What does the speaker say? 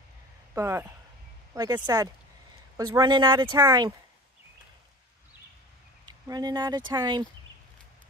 But like I said, was running out of time. Running out of time.